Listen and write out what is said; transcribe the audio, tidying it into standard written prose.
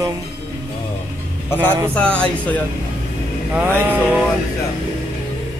Oo. Pasado sa ISO yan. ISO, ano siya.